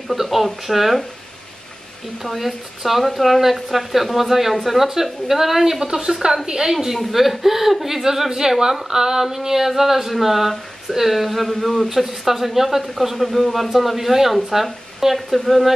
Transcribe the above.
Pod oczy. I to jest co? Naturalne ekstrakty odmładzające. Znaczy, generalnie, bo to wszystko anti-aging widzę, że wzięłam, a mnie zależy na, żeby były przeciwstarzeniowe, tylko żeby były bardzo nawilżające. Aktywne.